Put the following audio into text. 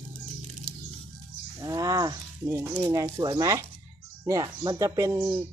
นี่ไงสวยไหม เนี่ยมันจะเป็น